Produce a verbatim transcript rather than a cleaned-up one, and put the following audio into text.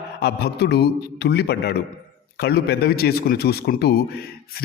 ఆ భక్తుడు తుళ్ళిపడ్డాడు. కళ్ళు పెద్దవి చేసుకుని చూసుకుంటూ.